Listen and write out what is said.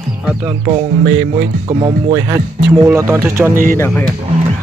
អត់ទាន់ពងមេមួយក្រមុំមួយហើយឈ្មោលអត់ទាន់ចេះជន់ញីអ្នកគ្នា។